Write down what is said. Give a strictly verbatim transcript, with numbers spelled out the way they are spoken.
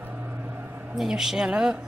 Nhà yêu xe lỡ.